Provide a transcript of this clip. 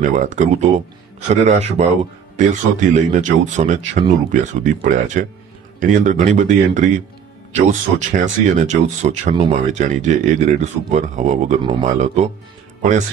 વાત કરું તો સરેરાશ ભાવ 1300થી લઈને 1496 રૂપિયા સુધી પડ્યા છે. એની અંદર ઘણી બધી એન્ટ્રી 1486 અને 1496માં વેચાણી, જે એ ગ્રેડ સુપર હવા વગરનો માલ હતો, પણ એ.